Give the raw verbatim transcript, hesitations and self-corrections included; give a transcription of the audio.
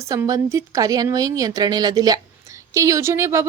संबंधित कार्यान्वयन यंत्रणेला दिल्या. या योजनेबाबत.